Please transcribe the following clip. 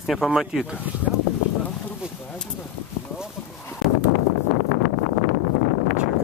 Nepamatytų. Čia.